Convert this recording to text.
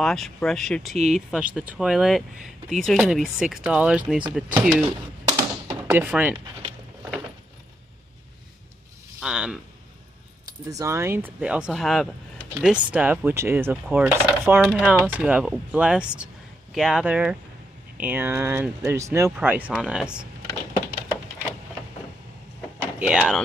Wash, brush your teeth, flush the toilet. These are going to be $6, and these are the two different designs. They also have this stuff, which is, of course, Farmhouse. You have Blessed, Gather, and there's no price on this. Yeah, I don't